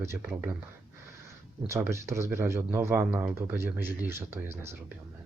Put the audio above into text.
Będzie problem. Trzeba będzie to rozbierać od nowa, no albo będziemy źli, że to jest niezrobione.